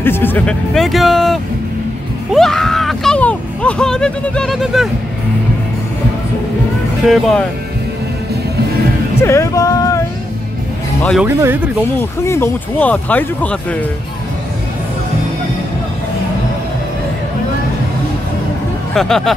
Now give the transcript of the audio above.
해주세요. Thank you. 와, 아까워. 아, 안 해주는 줄 알았는데. 제발. 제발. 아, 여기는 애들이 너무 흥이 너무 좋아. 다 해줄 것 같아.